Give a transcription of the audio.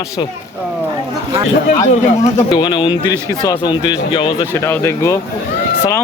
500। ওখানে 29 কিছু আছে, 29 কি অবস্থা সেটাও দেখবো। সালাম।